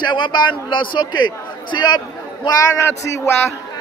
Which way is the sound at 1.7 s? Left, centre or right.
Left.